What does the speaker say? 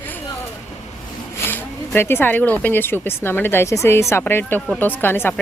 ప్రతి సారీ కూడా ఓపెన్ చేసి చూపిస్తున్నామండి. దయచేసి సపరేట్ ఫొటోస్ కానీ సపరేట్.